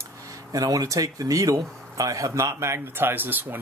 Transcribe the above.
And I want to take the needle. I have not magnetized this one.